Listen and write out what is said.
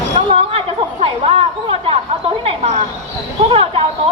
น้องๆอาจจะสงสัยว่าพวกเราจะเอาโต๊ะที่ไหนมา พวกเราจะเอาโต๊ะ